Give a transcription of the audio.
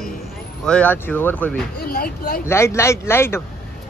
ओए आज शिरोवर कोई भी light light light light.